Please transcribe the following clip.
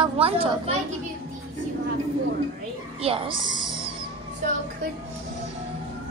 Have one token. So if I give you these, you have four, right? Yes. So could.